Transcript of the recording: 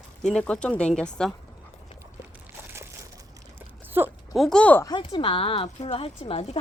니네 거 좀 남겼어. 오구 핥지 마. 블루 핥지 마. 네가.